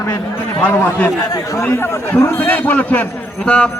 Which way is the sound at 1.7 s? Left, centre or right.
Left.